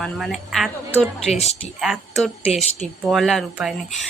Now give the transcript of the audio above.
মানে এত টেস্টি, এত টেস্টি বলার উপায় নেই।